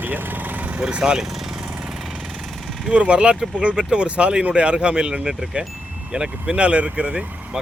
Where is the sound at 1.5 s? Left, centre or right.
Right.